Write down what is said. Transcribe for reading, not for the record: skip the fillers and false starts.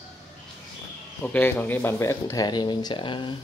Ok, còn cái bản vẽ cụ thể thì mình sẽ.